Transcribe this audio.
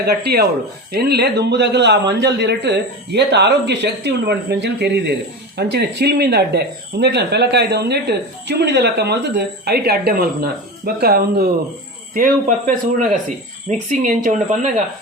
ಗಟ್ಟಿ ಅವಳು ಎನ್ಲೆ ದುಂಬುದಗಲು ಆ ಮಂಜಲ್ ದಿರಟ್ ಏತ ಆರೋಗ್ಯ ಶಕ್ತಿ ಉಂಡು ಪನ್ಪಿನಂಚಿನ ತೆರಿದೇರು. ಅಂಚನೆ ಚಿಲ್ಮಿಂದ ಅಡ್ಡೆ ಉಂದೆಟ್ಲ ಪೆಲಕಾಯ್ದ ಒಂದೆಟ್ ಚಿಮುಣಿದ ಲೆಕ್ಕ ಮಲ್ತದು ಐಟ್ ಅಡ್ಡೆ ಮಲ್ಪುನ. ಬೊಕ್ಕ ಒಂದು ತೇವು ಪಪ್ಪೆ ಸೂರ್ಣಗಸಿ ಮಿಕ್ಸಿಂಗ್ ಎಂಚ ಉಂಡು ಪನ್ನಗ.